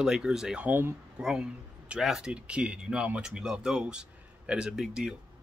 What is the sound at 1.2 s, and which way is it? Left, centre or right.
Speech, centre.